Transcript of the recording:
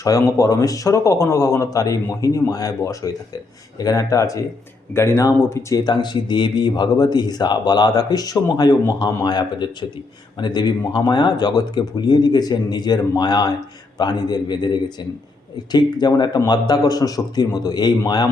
স্বয়ং পরমেশ্বরও কখনো কখনো তার এই মোহিনী মায়ায় বশ হয়ে থাকেন। এখানে একটা আছে, জ্ঞানিনামপি চেতাংসি দেবী ভগবতী হিসা বলাদাকৃষ্য মহায় মহামায়া প্রযচ্ছতি। মানে দেবী মহামায়া জগৎকে ভুলিয়ে রেখেছেন, নিজের মায়ায় প্রাণীদের বেঁধে রেখেছেন। ঠিক যেমন একটা মাধ্যাকর্ষণ শক্তির মতো এই মায়া।